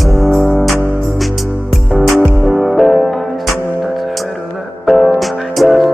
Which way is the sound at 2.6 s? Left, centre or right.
Centre.